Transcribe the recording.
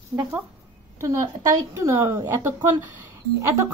দেখো একটু, তাও একটু এতক্ষণ।